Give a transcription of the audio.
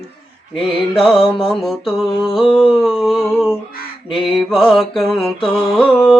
నీ నామముతో నీ వాకంతో.